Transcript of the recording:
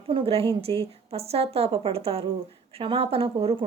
తప్పును గ్రహించి పశ్చాత్తాపపడతారు, క్షమాపణ కోరుకుంటారు.